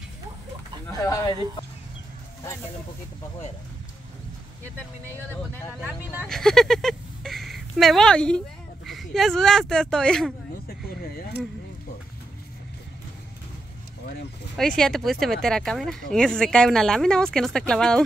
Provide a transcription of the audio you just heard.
No se va a venir. Sáquela un poquito para afuera. Ya terminé yo de poner la lámina. Me voy. Ya sudaste estoy. No se corre allá, no importa. Hoy sí ya te pudiste meter acá, mira. En eso se cae una lámina, vos, que no está clavada aún.